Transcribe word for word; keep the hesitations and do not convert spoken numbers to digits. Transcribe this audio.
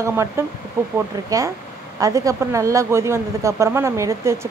மட்டும் உப்பு போட்டிருக்கேன். அதுக்கப்புறம் நல்லா கொதி வந்ததுக்கப்புறமா நம்ம எடுத்து வச்ச.